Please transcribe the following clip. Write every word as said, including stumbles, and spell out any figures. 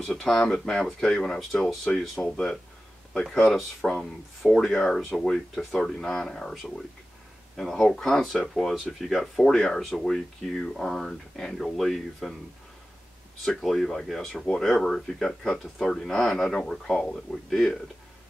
Was a time at Mammoth Cave when I was still seasonal that they cut us from forty hours a week to thirty-nine hours a week. And the whole concept was if you got forty hours a week, you earned annual leave and sick leave, I guess, or whatever. If you got cut to thirty-nine, I don't recall that we did.